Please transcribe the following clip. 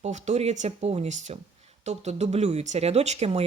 Повторюється повністю. Тобто дублюються рядочки. Моя.